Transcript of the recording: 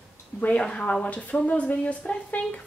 way on how I want to film those videos, but I think